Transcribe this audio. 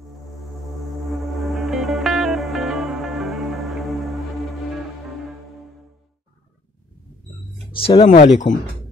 السلام عليكم.